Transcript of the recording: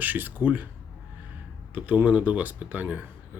6 куль. Тобто у мене до вас питання.